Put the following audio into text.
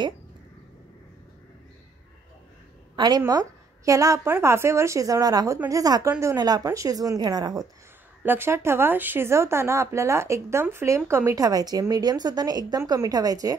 आणि मग ह्याला आपण वाफेवर शिजवणार आहोत, म्हणजे झाकण देऊन ह्याला आपण शिजवून घेणार आहोत. लक्षात ठेवा, शिजवताना आपल्याला एकदम फ्लेम कमी ठेवायची, मीडियम सुद्धा नाही, एकदम कमी ठेवायचे.